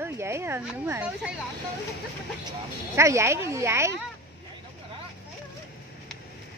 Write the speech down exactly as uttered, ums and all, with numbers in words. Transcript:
Dễ hơn đúng rồi. Sao vậy, cái gì vậy?